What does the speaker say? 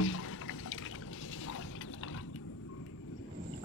(no speech)